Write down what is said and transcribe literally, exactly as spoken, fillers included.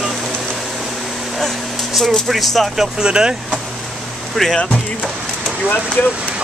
So we're pretty stocked up for the day. Pretty happy. You, you happy, Joe?